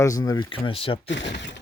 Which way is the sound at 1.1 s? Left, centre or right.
Left.